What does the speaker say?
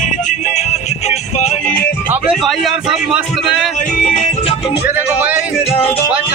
अपने भाई यार सब मस्त में। ये देखो भाई।